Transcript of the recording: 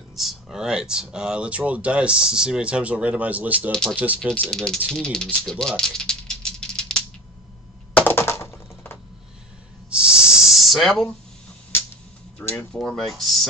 All right, let's roll the dice to see how many times we'll randomize the list of participants and then teams. Good luck. 7. 3 and 4 make 7.